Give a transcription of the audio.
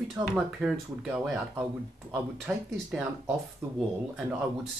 Every time my parents would go out, I would take this down off the wall and I would